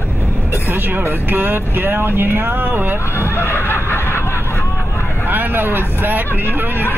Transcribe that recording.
'Cause you're a good girl and you know it. I know exactly who you